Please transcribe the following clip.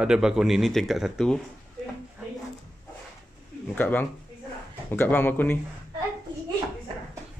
Ada balkoni ni tingkat 1. Buka bang. Buka bang balkoni.